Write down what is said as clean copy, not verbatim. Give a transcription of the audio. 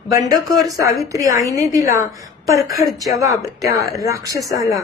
बंडखोर सावित्री आईने दिला परखड जवाब त्या राक्षसाला.